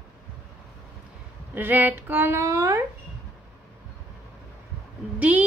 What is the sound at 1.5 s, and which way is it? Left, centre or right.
Speech, right.